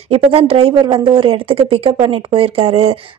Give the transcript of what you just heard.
இப்போதான் டிரைவர் வந்து ஒரு இடத்துக்கு பிக்கப் பண்ணிட்டு போயிருக்காரு.